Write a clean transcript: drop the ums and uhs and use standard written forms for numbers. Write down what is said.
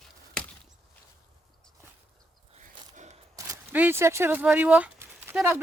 Widzicie, jak się rozwaliło? Teraz.